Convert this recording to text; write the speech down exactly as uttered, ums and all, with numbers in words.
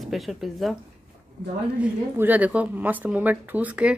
Special pizza. पूजा देखो मस्त मुंह में ठूस के।